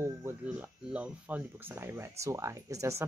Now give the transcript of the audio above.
would love from the books that I read. So it's just a